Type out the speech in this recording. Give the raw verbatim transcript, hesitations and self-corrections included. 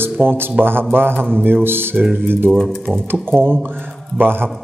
Pontos barra barra meu servidor ponto com barra.